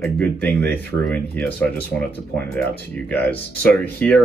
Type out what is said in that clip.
A good thing they threw in here, so I just wanted to point it out to you guys. So here